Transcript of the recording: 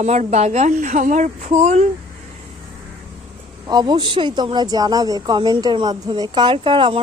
আমার বাগান, আমার ফুল, অবশ্যই তোমরা জানাবে কমেন্টের মাধ্যমে কার কার আমার।